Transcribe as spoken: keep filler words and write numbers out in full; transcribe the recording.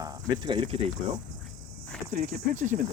매트가 이렇게 돼 있고요. 매트를 이렇게 펼치시면 돼요.